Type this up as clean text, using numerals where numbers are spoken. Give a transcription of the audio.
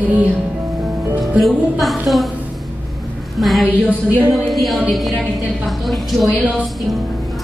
Pero hubo un pastor maravilloso, Dios lo bendiga donde quiera que esté, el pastor Joel Osteen.